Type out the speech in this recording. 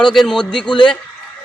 সড়কের মধ্যিকুলে।